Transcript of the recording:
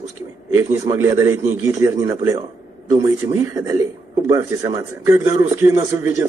Русскими. Их не смогли одолеть ни Гитлер, ни Наполеон. Думаете, мы их одолеем? Убавьте самооценку. Когда русские нас увидят.